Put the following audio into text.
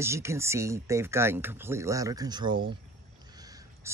As you can see, they've gotten completely out of control.